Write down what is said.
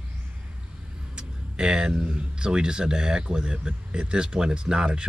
And so we just said to heck with it. But at this point, it's not a choice.